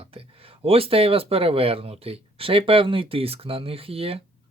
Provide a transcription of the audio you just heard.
Ось Тейвас перевернутий. Ще й певний тиск на них є.